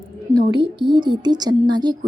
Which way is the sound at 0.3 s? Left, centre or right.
Right.